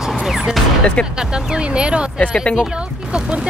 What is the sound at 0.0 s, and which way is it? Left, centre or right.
Music, centre.